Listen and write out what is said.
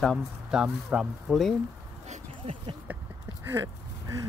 Trampoline.